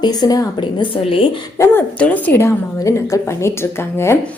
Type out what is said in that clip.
பேசுன அப்படின்னு சொல்லி நம்ம துளசியோட அம்மா வந்து நக்கல் பண்ணிட்டு இருக்காங்க.